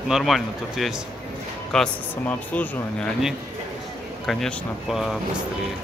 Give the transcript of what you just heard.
Нормально, тут есть кассы самообслуживания, они, конечно, побыстрее.